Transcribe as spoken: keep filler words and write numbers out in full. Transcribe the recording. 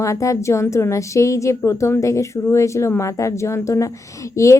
মাথার যন্ত্রণা, সেই যে প্রথম থেকে শুরু হয়েছিল মাথার যন্ত্রণা, এ।